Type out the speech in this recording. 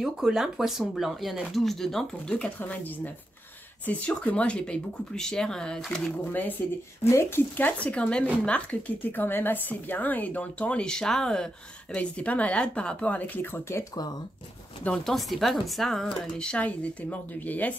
Colin poisson blanc. Il y en a 12 dedans pour 2,99 €. C'est sûr que moi, je les paye beaucoup plus cher, hein, c'est des gourmets, c'est des... Mais Kitekat, c'est quand même une marque qui était quand même assez bien. Et dans le temps, les chats, eh ben, ils n'étaient pas malades par rapport avec les croquettes, quoi. Hein. Dans le temps, c'était pas comme ça. Hein. Les chats, ils étaient morts de vieillesse.